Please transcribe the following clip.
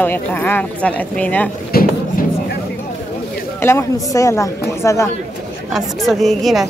ويقع نقص الاثمنه. إلى محمد السيالة نقص هذا نسقسو ديكينا.